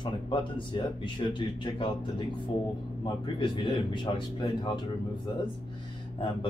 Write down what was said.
Electronic buttons here. Be sure to check out the link for my previous video in which I explained how to remove those. But